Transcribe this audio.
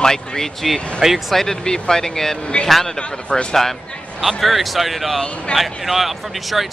Mike Ricci. Are you excited to be fighting in Canada for the first time? I'm very excited. I'm from Detroit,